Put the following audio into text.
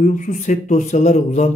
Uyumsuz set dosyaları uzantı.